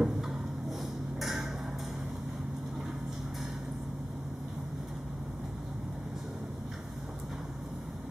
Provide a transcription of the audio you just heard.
(no speech)